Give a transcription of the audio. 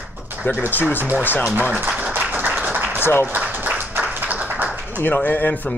They're going to choose more sound money. So, you know, and from